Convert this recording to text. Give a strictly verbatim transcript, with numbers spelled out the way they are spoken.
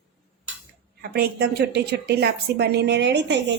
આપણે એકદમ છૂટી છૂટી લાપસી બનીને રેડી થઈ ગઈ.